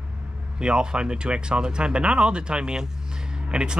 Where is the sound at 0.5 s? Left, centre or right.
Right.